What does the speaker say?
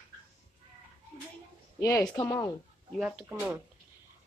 Yes, come on. You have to come on.